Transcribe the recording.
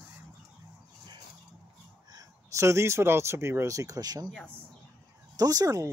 So these would also be Rosy Cushion? Yes. Those are